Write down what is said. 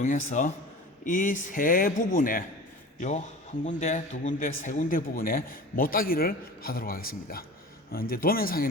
이용해서 이 세 부분에 요 한 군데, 두 군데, 세 군데 부분에 모따기를 하도록 하겠습니다. 이제 도면상에.